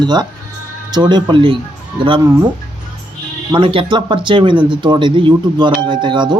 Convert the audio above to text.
చౌడేపల్లి గ్రామము. మనకి ఎట్లా పరిచయం అయిందంటే తోట ఇది యూట్యూబ్ ద్వారా అయితే కాదు.